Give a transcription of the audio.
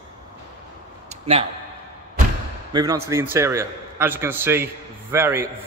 Now, moving on to the interior. As you can see, very,